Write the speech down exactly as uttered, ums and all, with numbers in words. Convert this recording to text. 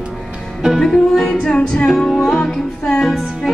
Make our way downtown, walking fast.